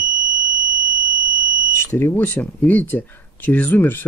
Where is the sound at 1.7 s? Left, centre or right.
Left.